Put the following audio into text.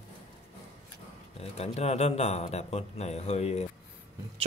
Đấy, cánh rất là đẹp luôn. Này hơi.